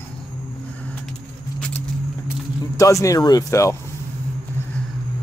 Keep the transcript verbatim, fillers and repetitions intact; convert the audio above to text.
Does need a roof though.